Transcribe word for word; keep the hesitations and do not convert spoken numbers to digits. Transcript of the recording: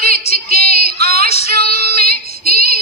के आश्रम में ही।